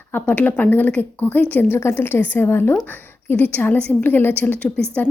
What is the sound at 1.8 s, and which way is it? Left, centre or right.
A woman's voice, left.